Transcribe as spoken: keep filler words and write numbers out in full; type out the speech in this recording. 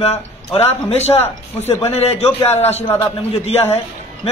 और आप हमेशा मुझसे बने रहे। जो प्यार और आशीर्वाद आपने मुझे दिया है। मैं।